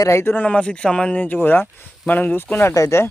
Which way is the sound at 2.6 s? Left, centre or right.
Left.